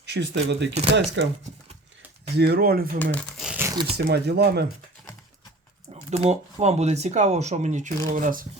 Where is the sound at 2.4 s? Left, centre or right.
Right.